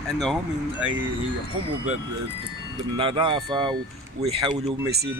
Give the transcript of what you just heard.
انهم يقوموا بالنظافة ويحاولوا ما يسيبوا.